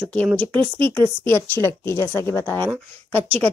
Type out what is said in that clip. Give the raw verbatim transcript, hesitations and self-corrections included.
चुकी है। मुझे क्रिस्पी क्रिस्पी अच्छी लगती है, जैसा कि बताया ना, कच्ची कच्ची।